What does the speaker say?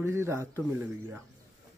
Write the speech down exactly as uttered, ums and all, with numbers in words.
थोड़ी सी राहत तो मिल गई है।